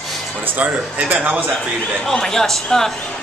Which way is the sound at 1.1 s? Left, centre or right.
Right.